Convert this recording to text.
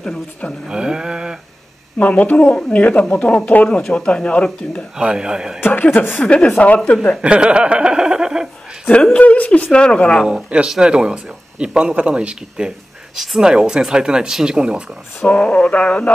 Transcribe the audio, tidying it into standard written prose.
ってのが映ったんだけどね。まあ元の逃げた元の通りの状態にあるって言うんだよ。だけど素手で触ってんだよ。全然意識してないのかな。いや、してないと思いますよ。一般の方の意識って室内は汚染されてないって信じ込んでますからね。そうだよな。